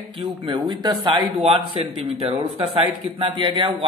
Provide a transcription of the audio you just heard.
Cube में with the side 1 centimetre, और उसका साइड कितना दिया गया?